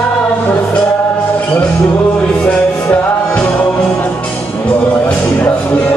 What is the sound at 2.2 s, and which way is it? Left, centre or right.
Music, centre.